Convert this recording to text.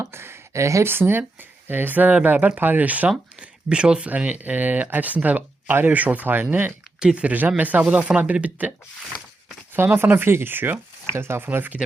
Hepsini sizlerle beraber paylaşacağım. Bir short hani hepsini tabi ayrı bir short haline getireceğim. Mesela bu da FNAF 1 bitti. Sonra FNAF 2'ye geçiyor. Mesela FNAF 2'de.